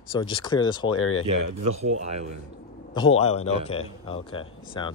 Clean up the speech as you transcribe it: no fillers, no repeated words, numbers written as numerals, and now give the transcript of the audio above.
So just clear this whole area here. Yeah, the whole island. The whole island, okay. Okay, sounds.